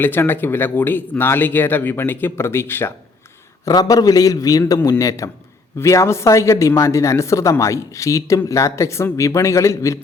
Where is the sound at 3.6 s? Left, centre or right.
Left.